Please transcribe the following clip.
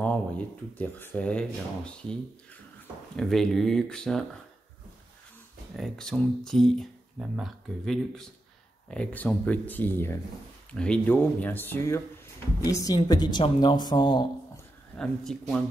Vous voyez, tout est refait, là aussi. Velux, avec son petit, la marque Velux, avec son petit rideau, bien sûr. Ici, une petite chambre d'enfant, un petit coin.